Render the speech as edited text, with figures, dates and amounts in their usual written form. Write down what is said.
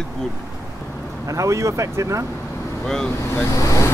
Good. And how are you affected now? Well, like.